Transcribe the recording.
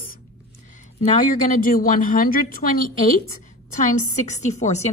Now you're going to do 128 times 64. See,